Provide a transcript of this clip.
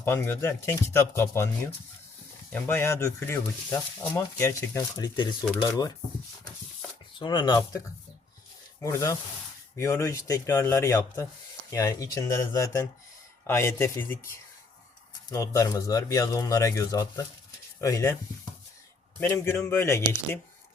Kapanmıyor derken kitap kapanmıyor. Yani bayağı dökülüyor bu kitap ama gerçekten kaliteli sorular var. Sonra ne yaptık? Burada biyoloji tekrarları yaptık. Yani içinde de zaten AYT fizik notlarımız var. Biraz onlara göz attık. Öyle. Benim günüm böyle geçti.